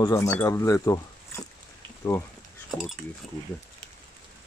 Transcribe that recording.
Noża na gardle, to szkło tu jest, kurde.